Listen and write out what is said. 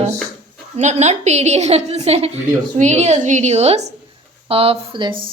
Not PDFs. Videos. Videos of this.